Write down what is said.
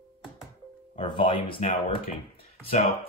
Our volume is now working. So